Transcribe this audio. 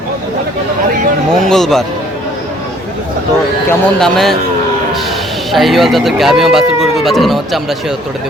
মঙ্গলবার। তো কেমন দামে শাহিওয়াল জাতের গাভী এবং বাছুর গরুগুলো বাচ্চা কেনা হচ্ছে, আমরা সে তথ্যটা দেবো।